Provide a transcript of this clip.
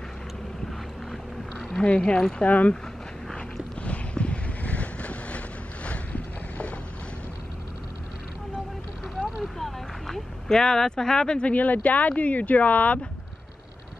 Hey, handsome. Oh, nobody put your boots on, I see. Yeah, that's what happens when you let Dad do your job.